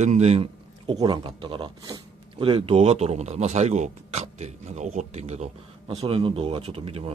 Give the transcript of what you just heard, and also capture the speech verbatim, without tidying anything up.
全然怒らんかったから、これで動画撮ろう思ったら、まあ最後、カッてなんか怒ってんけど、まあそれの動画ちょっと見てもらう。